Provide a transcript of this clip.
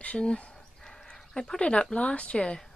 I put it up last year.